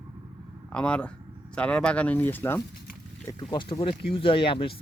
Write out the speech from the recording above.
আমার চারার বাগানে নিয়ে আসলাম। একটু কষ্ট করে কিউজাই আমের।